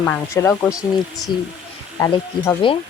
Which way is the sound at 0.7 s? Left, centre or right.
Centre.